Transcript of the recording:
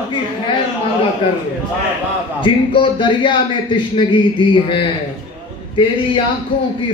की खैर मांगा कर, जिनको दरिया ने तिश्नगी दी है, तेरी आंखों की।